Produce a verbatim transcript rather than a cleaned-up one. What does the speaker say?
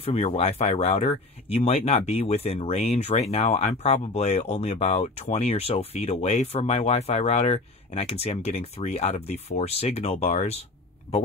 From your Wi-Fi router, you might not be within range. Right now, I'm probably only about twenty or so feet away from my Wi-Fi router, and I can see I'm getting three out of the four signal bars. But